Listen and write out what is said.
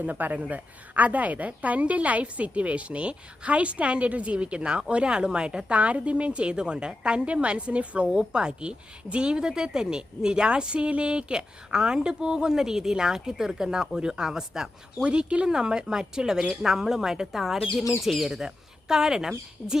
എന്ന് പറയുന്നത്. അതായത് തന്റെ ലൈഫ് സിറ്റുവേഷനെ ഹൈ സ്റ്റാൻഡേർഡിൽ ജീവിക്കുന്ന ഒരാളുമായിട്ട് താരതമ്യം ചെയ്തുകൊണ്ട് തന്റെ മനസ്സിനെ ഫ്ലോപ്പാക്കി ജീവിതത്തെ തന്നെ നിരാശയിലേക്ക് ആണ്ടുപോകുന്ന രീതിയിലാക്കി തീർക്കുന്ന ഒരു അവസ്ഥ. ഒരിക്കലും നമ്മൾ മറ്റുള്ളവരെ നമ്മളുമായിട്ട് താരതമ്യം ചെയ്യരുത്. കാരണം